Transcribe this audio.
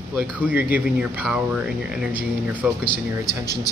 Like who you're giving your power and your energy and your focus and your attention